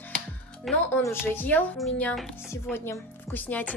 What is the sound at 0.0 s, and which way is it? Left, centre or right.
A woman's voice, centre.